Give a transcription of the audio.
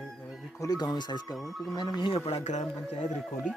रिखोली गांव है इसका, क्योंकि मैंने यहीं पढ़ा, ग्राम पंचायत रिखोली।